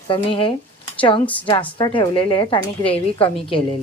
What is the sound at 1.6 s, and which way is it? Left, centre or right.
A woman's voice, centre.